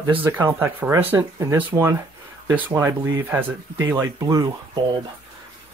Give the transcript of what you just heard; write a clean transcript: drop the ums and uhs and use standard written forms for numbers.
This is a compact fluorescent, and this one I believe has a daylight blue bulb.